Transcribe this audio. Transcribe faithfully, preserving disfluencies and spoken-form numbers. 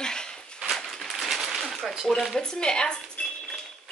Oh Gott. Oder willst du mir erst...